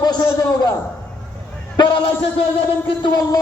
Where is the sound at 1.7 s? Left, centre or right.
Left.